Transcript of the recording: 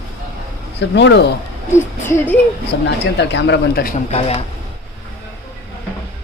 ಸ್ವಲ್ಪ ನೋಡು, ಸ್ವಲ್ಪ ನಾಚ್ಕೊಂತ ಕ್ಯಾಮ್ರಾ ಬಂದ ತಕ್ಷಣ ನಮ್ಮ ಕಾವ್ಯ.